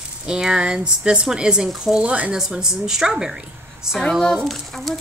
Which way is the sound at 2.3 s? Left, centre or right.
Centre.